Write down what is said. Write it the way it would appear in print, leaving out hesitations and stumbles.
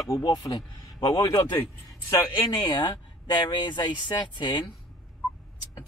We're waffling. Well, what we got to do? So in here, there is a setting.